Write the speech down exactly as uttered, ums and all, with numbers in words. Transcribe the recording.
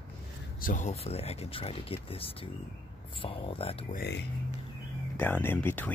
So hopefully I can try to get this to fall that way down in between.